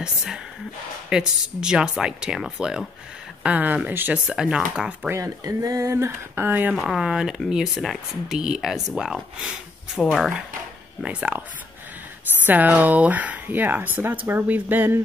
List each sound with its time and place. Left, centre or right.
0.0 s speech: centre
3.4 s speech: right
4.1 s speech: centre
5.1 s speech: right
6.7 s speech: centre
11.1 s speech: right
12.4 s speech: right